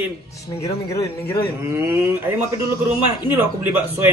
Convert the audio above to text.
Minggir, minggir, minggir. Ayo mampir dulu ke rumah. Ini loh aku beli bakso.